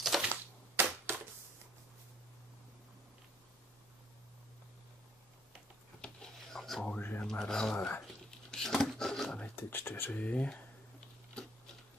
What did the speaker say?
A použijeme relé tady ty čtyři.